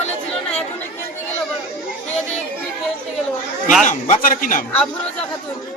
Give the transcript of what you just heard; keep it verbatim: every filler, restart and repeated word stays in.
বলেছিল না, এখনই খেলতে গেল, খেয়ে দিয়ে এক্ষুনি খেলতে গেল। কি নাম বাচ্চারা, কি নাম? আফরোজা খাতুন।